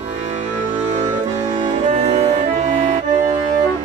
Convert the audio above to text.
(no speech)